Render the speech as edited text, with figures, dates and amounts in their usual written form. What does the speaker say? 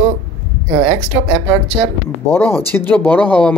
এক্সটপ aperture বড়, ছিদ্র বড় হওয়া।